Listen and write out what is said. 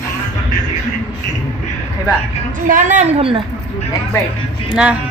খাইবা? না না, আমি খাম না। এক বাইট। না।